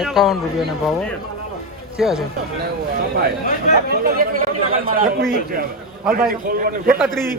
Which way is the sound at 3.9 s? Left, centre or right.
Right.